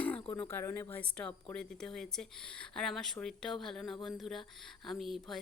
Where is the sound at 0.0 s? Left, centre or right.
Centre.